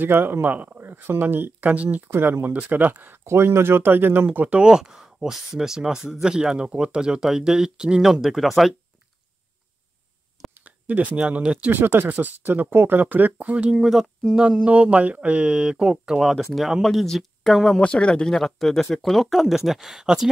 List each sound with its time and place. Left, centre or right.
0.0 s speech: right
0.7 s a sound: right
1.2 s speech: right
2.0 s speech: right
2.5 s speech: right
3.3 s speech: right
4.3 s speech: right
4.6 s speech: centre
10.5 s speech: right
11.7 s speech: right
12.2 s speech: right; by 16.2 s centre
16.2 s speech: centre
16.8 s speech: centre
17.7 s speech: left; by 20.2 s centre